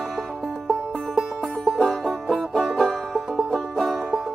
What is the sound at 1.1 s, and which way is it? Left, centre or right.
Music, centre.